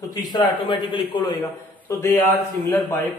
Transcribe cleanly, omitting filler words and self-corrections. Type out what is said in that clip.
तो तीसरा automatically equal होएगा। So they are similar by.